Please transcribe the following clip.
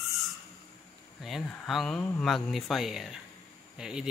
Ayan, hang magnifier. LED.